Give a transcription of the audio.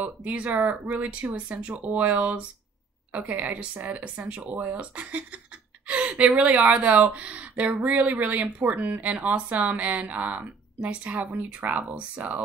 These are really two essential oils. Okay, I just said essential oils. They really are, though. They're really, really important and awesome and nice to have when you travel. So.